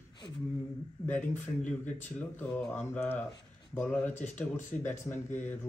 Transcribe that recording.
Batting friendly wicket ছিল, তো আমরা বলাররা চেষ্টা করছি ব্যাটসম্যানকে।